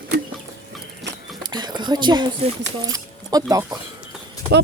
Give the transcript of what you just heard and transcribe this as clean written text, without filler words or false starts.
Короче, отак.